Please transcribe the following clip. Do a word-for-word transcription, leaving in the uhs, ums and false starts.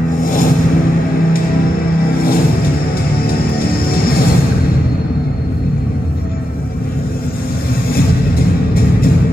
(no speech)